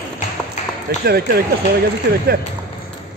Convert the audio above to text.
Bekle bekle bekle. Sonra gelecek de bekle.